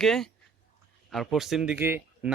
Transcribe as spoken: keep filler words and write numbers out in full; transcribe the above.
আর পশ্চিম দিকে।